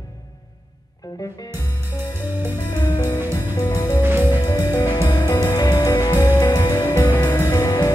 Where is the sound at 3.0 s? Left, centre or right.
Left.